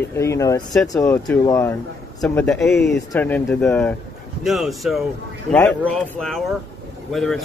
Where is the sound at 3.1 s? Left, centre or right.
Centre.